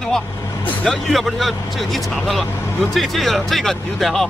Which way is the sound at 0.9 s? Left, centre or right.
Centre.